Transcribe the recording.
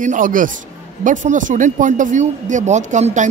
In August. But from the student point of view, they बहुत कम time.